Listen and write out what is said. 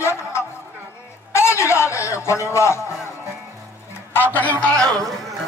E jula le kɔniba a kɔni.